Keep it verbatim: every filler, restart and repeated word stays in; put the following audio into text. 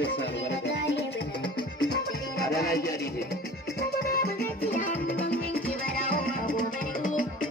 Sa albarka. A da lafiya D J.